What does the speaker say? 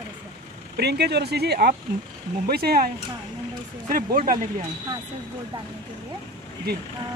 प्रियंका चौरसिया जी, आप मुंबई से आए हैं? हाँ, मुंबई से। सिर्फ वोट डालने के लिए आए हैं? हाँ, सिर्फ वोट डालने के लिए। जी।